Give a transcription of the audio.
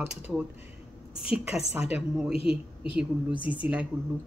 አውጥቶት ሲከሳ ደግሞ ይሄ ሁሉ እዚህ ላይ ሁሉ።